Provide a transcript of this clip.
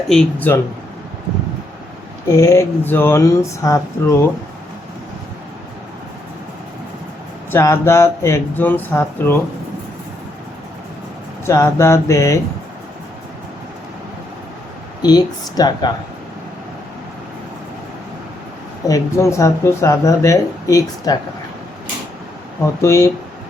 একজন ছাত্র চাঁদা দেয় এক্স টাকা। একজন ছাত্র চাঁদা দেয় এক্স টাকা। অতএব।